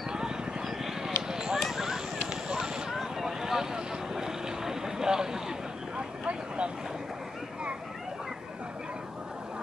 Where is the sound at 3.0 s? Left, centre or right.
Centre.